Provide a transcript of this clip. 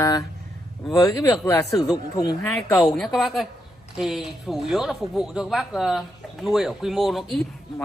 Với cái việc là sử dụng thùng hai cầu nhé các bác ơi, thì chủ yếu là phục vụ cho các bác nuôi ở quy mô nó ít.